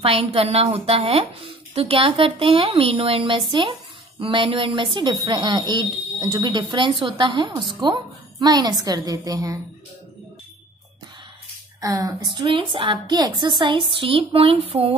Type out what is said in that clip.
Find करना होता है तो क्या करते हैं, मीनुएंड में से जो भी डिफरेंस होता है उसको माइनस कर देते हैं। स्टूडेंट्स, आपकी एक्सरसाइज 3.4